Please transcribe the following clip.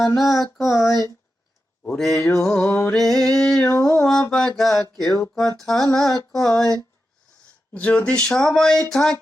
না কয়, ওরে ওরে ও আবাগা কেউ কথা না কয়, যদি সবাই থাকে।